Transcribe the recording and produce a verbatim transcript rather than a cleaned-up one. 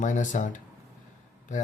Minus આઠ.